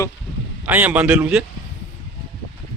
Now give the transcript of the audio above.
અહીંયા બાંધેલું છે.